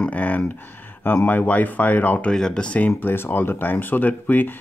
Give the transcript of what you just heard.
and my Wi-Fi router is at the same place all the time, so that we